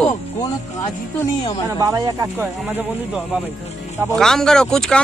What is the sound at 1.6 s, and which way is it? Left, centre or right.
Speech, centre.